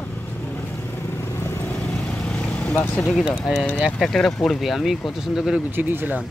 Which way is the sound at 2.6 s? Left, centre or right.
Left.